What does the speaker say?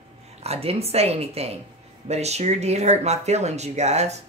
I didn't say anything, but it sure did hurt my feelings, you guys.